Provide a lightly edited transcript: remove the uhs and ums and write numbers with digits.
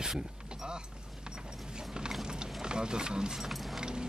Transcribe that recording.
Helfen. Ah, da sind's.